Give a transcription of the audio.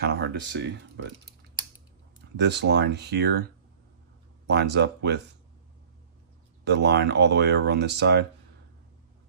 Kind of hard to see, but this line here lines up with the line all the way over on this side.